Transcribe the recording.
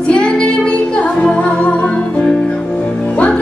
Tiene mi cama.